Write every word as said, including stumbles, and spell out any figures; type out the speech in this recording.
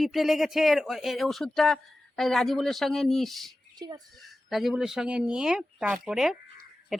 পিঁপড়ে লেগেছে, এর এর ওষুধটা রাজিবুলের সঙ্গে নিস। ঠিক আছে। রাজিবুলের সঙ্গে নিয়ে তারপরে।